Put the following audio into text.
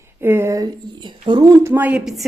Ґрунт має.